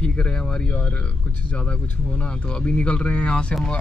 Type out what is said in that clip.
ठीक रहे हमारी और कुछ ज़्यादा कुछ हो ना। तो अभी निकल रहे हैं यहाँ से हम।